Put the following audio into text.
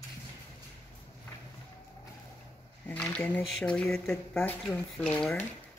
And I'm gonna show you the bathroom floor.